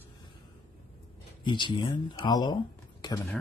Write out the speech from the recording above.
ETN, Hollow, Kevin Harris.